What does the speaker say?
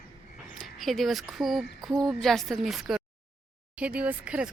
हे दिवस खूप खूप जास्त मिस कर. हे दिवस खरंच.